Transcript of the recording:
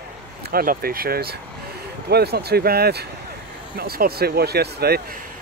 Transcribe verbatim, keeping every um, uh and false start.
I love these shows. The weather's not too bad, not as hot as it was yesterday.